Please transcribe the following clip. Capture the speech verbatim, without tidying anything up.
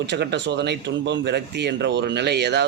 உச்சக்கட்ட சோதனை, துன்பம், விரக்தி என்ற ஒரு நிலை ஏதாவது.